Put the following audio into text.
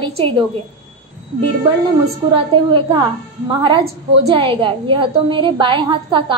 परिचय दोगे। बीरबल ने मुस्कुराते हुए कहा, महाराज हो जाएगा, यह तो मेरे बाएं हाथ का।